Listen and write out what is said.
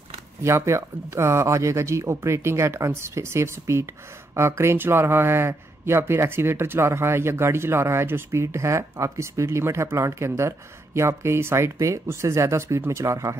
यहाँ पे आ जाएगा जी operating at unsafe speed, crane चला रहा है या फिर एक्सीवेटर चला रहा है या गाड़ी चला रहा है, जो स्पीड है आपकी स्पीड लिमिट है प्लांट के अंदर या आपके साइड पे, उससे ज़्यादा स्पीड में चला रहा है।